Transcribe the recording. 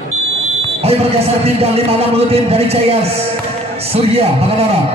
Poin bergeser pindah 5-6 untuk tim dari Jaya Surya Pangandaran.